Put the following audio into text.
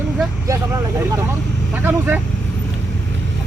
છે? ક્યાં છોકરા લઈ તમારું? કાકાનું છે.